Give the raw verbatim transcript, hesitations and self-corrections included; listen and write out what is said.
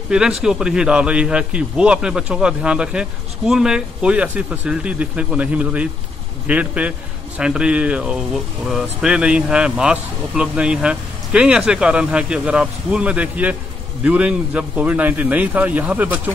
Parents के ऊपर ही डाल रही है कि वो अपने बच्चों का ध्यान रखें। स्कूल में कोई ऐसी फैसिलिटी दिखने को नहीं मिल रही, गेट पे सैनिटरी स्प्रे नहीं है, मास्क उपलब्ध नहीं है। कई ऐसे कारण हैं कि अगर आप स्कूल में देखिए, ड्यूरिंग जब कोविड नाइन्टीन नहीं था, यहाँ पे बच्चों।